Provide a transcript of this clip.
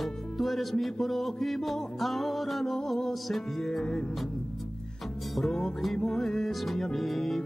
Tú eres mi prójimo, ahora lo sé bien. Prójimo es mi amigo.